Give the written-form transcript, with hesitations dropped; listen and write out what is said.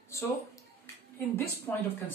So in this point of